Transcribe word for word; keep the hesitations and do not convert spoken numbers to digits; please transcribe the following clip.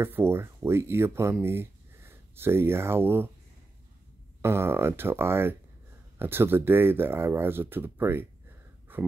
Therefore, wait ye upon me, say Yahweh, uh, until I, until the day that I rise up to the prey. For